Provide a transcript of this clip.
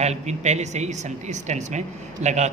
Have been पहले से ही इस टेंस में लगा।